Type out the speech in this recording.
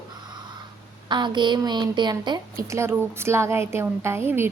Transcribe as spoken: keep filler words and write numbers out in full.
ఆ గేమ్ ఏంటి అంటే ఇట్లా రూప్స్ లాగా అయితే ఉంటాయి.